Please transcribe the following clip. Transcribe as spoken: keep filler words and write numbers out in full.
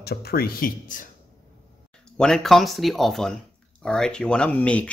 to preheat. When it comes to the oven, all right, you wanna make